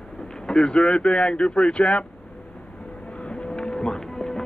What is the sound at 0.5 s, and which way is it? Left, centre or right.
Speech, centre.